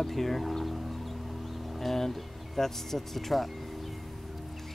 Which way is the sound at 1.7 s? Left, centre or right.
Centre.